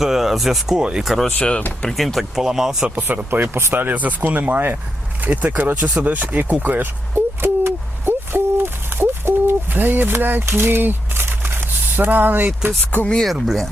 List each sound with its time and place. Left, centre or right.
0.0 s speech: centre
0.8 s speech: centre
1.0 s speech: centre
1.4 s speech: left
1.9 s speech: centre
2.9 s speech: right
3.2 s speech: right
7.1 s owl: right
12.9 s speech: left
13.2 s speech: centre